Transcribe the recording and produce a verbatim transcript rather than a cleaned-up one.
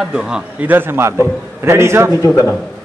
दो, हाँ इधर से मार दो। Ready sir? नीचे उतरना।